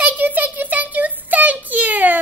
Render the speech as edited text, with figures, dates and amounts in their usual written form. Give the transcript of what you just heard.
Thank you, thank you, thank you, thank you.